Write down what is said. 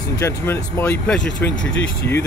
Ladies and gentlemen, it's my pleasure to introduce to you